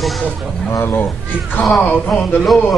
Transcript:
My Lord. He called on the Lord.